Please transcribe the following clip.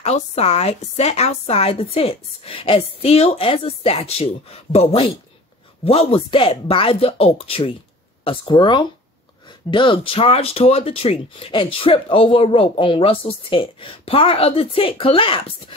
Sat outside the tents, as still as a statue. But wait, what was that by the oak tree? A squirrel? Doug charged toward the tree and tripped over a rope on Russell's tent. Part of the tent collapsed.